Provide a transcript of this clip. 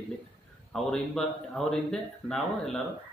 ಅವ್ರ ಹಿಂದೆ ನಾವು ಎಲ್ಲರೂ.